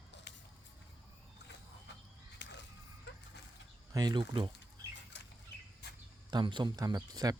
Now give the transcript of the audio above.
ให้ลูกดก ตำส้มตำแบบแซ่บ